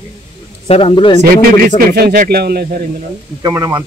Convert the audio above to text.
Sir అందులో safety prescriptions ఎట్లా ఉన్నాయి సార్ ఇందులో? ఇంకా మనం.